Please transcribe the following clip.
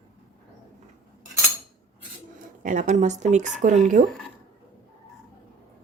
याला आपण मस्त मिक्स करून घेऊ.